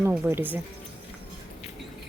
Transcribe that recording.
У вирізі.